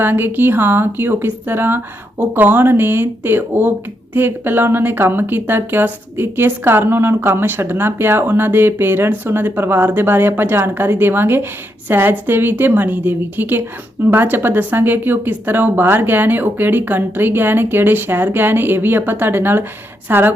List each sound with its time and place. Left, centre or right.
0.0 s a woman's voice: right